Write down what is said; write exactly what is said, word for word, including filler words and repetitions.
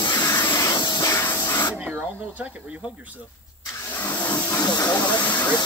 Give you your own little jacket where you hug yourself.